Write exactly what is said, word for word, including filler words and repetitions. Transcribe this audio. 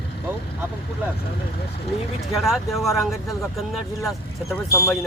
भाऊ, आपण कुठला आहात? मी विटखेडा, देवगाव रंगारी, तालुका कन्नड, जिल्हा छत्रपती संभाजीनगर.